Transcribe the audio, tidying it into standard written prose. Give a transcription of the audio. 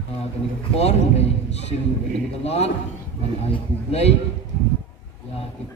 Kani ka por dei shim kani ka lad ban ai khublei ïa ki.